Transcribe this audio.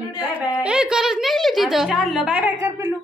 Bye bye. ए, खरंच निघली तिथं. चाललं, बाय बाय कर पिल्लू.